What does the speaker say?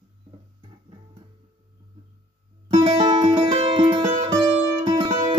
(no speech)